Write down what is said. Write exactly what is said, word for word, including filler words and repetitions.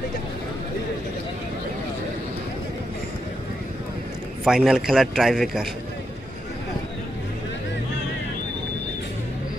Final খেলার tiebreaker.